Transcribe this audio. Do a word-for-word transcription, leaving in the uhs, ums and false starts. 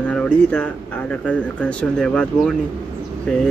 Ahorita a la canción de Bad Bunny.